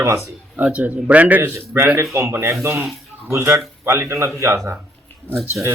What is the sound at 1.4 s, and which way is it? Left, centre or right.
Speech, right.